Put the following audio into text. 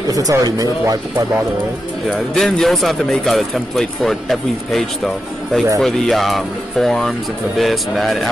If it's already made, why bother, right? Yeah. Then you also have to make a template for every page, though. Like for the forms and for this and that. And